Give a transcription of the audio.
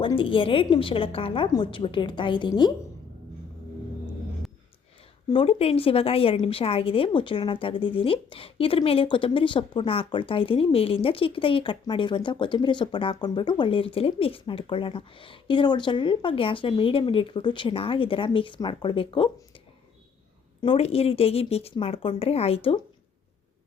ಒಂದು 2 ನಿಮಿಷಗಳ ಕಾಲ ಮುಚ್ಚಿಬಿಟ್ಟಿಡ್ತಾ ಇದ್ದೀನಿ. ನೋಡಿ ಫ್ರೆಂಡ್ಸ್, ಇವಾಗ 2 ನಿಮಿಷ ಆಗಿದೆ, ಮುಚ್ಚಳನ ತೆಗೆದಿದ್ದೀನಿ. ಇದ್ರ ಮೇಲೆ ಕೊತ್ತಂಬರಿ ಸೊಪ್ಪನ್ನು ಹಾಕ್ಕೊಳ್ತಾ ಇದ್ದೀನಿ. ಮೇಲಿಂದ ಚಿಕ್ಕದಾಗಿ ಕಟ್ ಮಾಡಿರುವಂಥ ಕೊತ್ತಂಬರಿ ಸೊಪ್ಪನ್ನು ಹಾಕ್ಕೊಂಡ್ಬಿಟ್ಟು ಒಳ್ಳೆ ರೀತಿಯಲ್ಲಿ ಮಿಕ್ಸ್ ಮಾಡ್ಕೊಳ್ಳೋಣ. ಇದರ ಒಂದು ಸ್ವಲ್ಪ ಗ್ಯಾಸ್ನ ಮೀಡಿಯಮಲ್ಲಿ ಇಟ್ಬಿಟ್ಟು ಚೆನ್ನಾಗಿ ಇದರ ಮಿಕ್ಸ್ ಮಾಡ್ಕೊಳ್ಬೇಕು. ನೋಡಿ, ಈ ರೀತಿಯಾಗಿ ಮಿಕ್ಸ್ ಮಾಡಿಕೊಂಡ್ರೆ ಆಯಿತು.